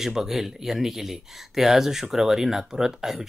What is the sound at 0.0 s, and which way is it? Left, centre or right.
Speech, centre.